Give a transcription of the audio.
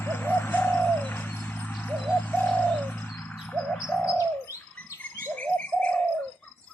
(no speech)